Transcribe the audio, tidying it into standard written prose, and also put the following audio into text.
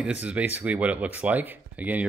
This is basically what it looks like. Again,